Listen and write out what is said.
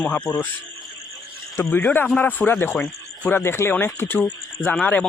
মহাপুরুষ। তো ভিডিওটা আপনারা পুরা দেখইন, পুরা দেখলে অনেক কিছু জানার এবং